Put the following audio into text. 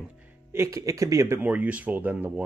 It can be a bit more useful than the one.